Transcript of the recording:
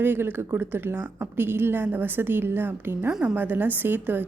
தேவைகளுக்கு கொடுத்துடலாம். அப்படி இல்லை, அந்த வசதி இல்லை அப்படின்னா நம்ம அதெல்லாம் சேர்த்து.